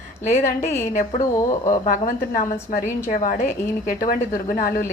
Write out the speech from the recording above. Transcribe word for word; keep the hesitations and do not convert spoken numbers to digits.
లేదంటే ఈయన ఎప్పుడు భగవంతుడి నామం స్మరించేవాడే, ఈయనకి ఎటువంటి దుర్గుణాలు.